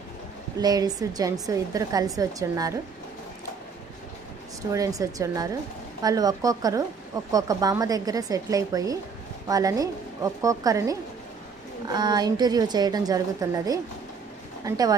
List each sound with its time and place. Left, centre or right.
0.6 s a woman's voice: centre
4.7 s a woman's voice: centre